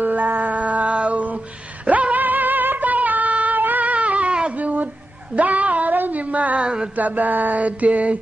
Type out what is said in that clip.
الله رواك يا رافع دارين مرتبتي.